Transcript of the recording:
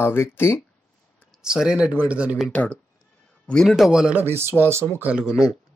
వ్యక్తి సరైనటువంటి దాన్ని వింటాడు. వినుట వలన విశ్వాసము కలుగును.